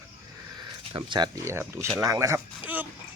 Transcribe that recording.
ธรรมชาติดีนะครับ ดูชั้นล่างนะครับ